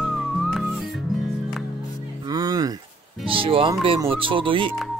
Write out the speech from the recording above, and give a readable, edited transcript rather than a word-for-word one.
うん、塩あんべもちょうどいい。